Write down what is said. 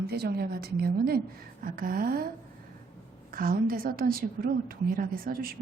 가운데 정렬 같은 경우는 아까 가운데 썼던 식으로 동일하게 써주시면.